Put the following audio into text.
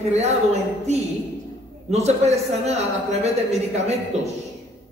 Creado en ti no se puede sanar a través de medicamentos.